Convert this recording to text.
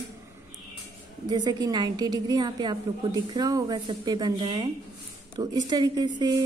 जैसे कि 90 डिग्री यहाँ पे आप लोग को दिख रहा होगा, सब पे बन रहा है। तो इस तरीके से।